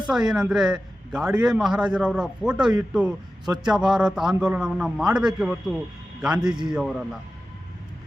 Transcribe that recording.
ಏನಂದರೆ, ಗಾಡ್ಗೆ ಮಹಾರಾಜರವರ ಫೋಟೋ ಇಟ್ಟು ಸ್ವಚ್ಛ ಭಾರತ್ ಆಂದೋಲನವನ್ನು ಮಾಡಬೇಕೇ ಹೊರತು ಗಾಂಧೀಜಿಯವರಲ್ಲ.